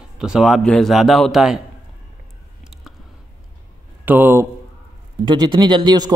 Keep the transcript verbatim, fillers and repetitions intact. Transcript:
तो सवाब जो है ज़्यादा होता है। तो जो जितनी जल्दी उसको।